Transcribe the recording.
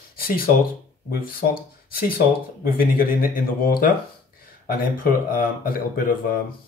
Sea salt with vinegar in the water, and then put a little bit of